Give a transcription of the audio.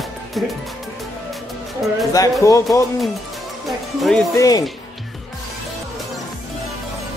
Is that cool, Colton? What do you think?